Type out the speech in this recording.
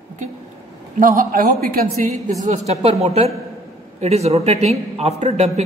Okay. Now I hope you can see this is a stepper motor. It is rotating after dumping.